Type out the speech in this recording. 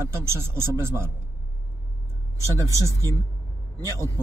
Przez osobę zmarłą. Przede wszystkim nie odpowiada.